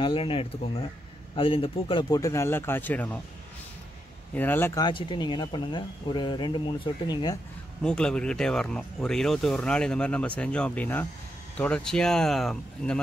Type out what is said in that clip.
நல்லெண்ணெய் எடுத்துக்கோங்க. அதில் இந்த பூக்களை போட்டு நல்லா காய்ச்சிடணும். இதை நல்லா காய்ச்சிட்டு நீங்கள் என்ன பண்ணுங்கள், ஒரு 2-3 சொட்டு நீங்கள் மூக்கில் விட்டுக்கிட்டே வரணும். ஒரு 21 நாள் இந்த மாதிரி நம்ம செஞ்சோம் அப்படின்னா தொடர்ச்சியாக இந்த மாதிரி.